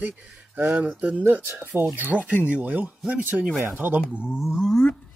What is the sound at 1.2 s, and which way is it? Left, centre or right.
Speech, right.